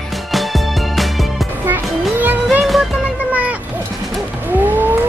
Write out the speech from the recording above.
Nah, ini yang rainbow teman-teman.